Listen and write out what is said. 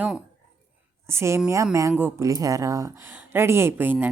సేమియా మ్యాంగో పులిహోర రెడీ అయిపోయిందండి.